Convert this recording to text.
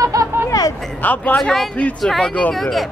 Yeah, I'll buy you all pizza if I go up there. Trying to go get